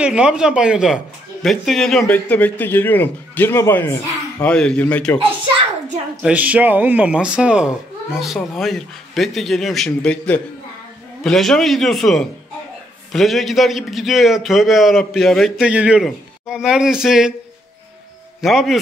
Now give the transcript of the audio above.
Ne yapacağım banyoda? Bekle geliyorum, bekle bekle geliyorum. Girme banyoya. Hayır, girmek yok. Eşya alacağım. Eşya alma Masal. Masal hayır. Bekle geliyorum şimdi, bekle. Plaja mı gidiyorsun? Evet. Plaja gider gibi gidiyor ya. Tövbe yarabbi ya. Bekle geliyorum. Masal neredesin? Ne yapıyorsun?